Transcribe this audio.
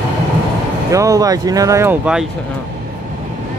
用500停留到用5810啊。